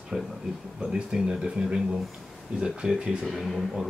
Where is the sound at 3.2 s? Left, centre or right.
Centre.